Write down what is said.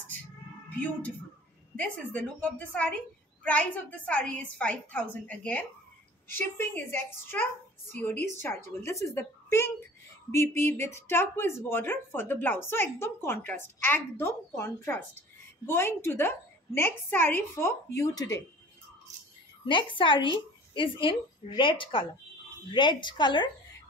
Beautiful. This is the look of the sari. Price of the sari is 5000 again. Shipping is extra. COD is chargeable. This is the pink BP with turquoise border for the blouse. So ekdom contrast, ekdom contrast. Going to the next sari for you today. Next sari is in red color. Red color.